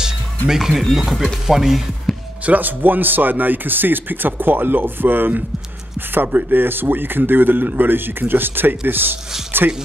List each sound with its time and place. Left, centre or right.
0.0 s speech: centre
2.1 s a sound: centre
2.4 s speech: right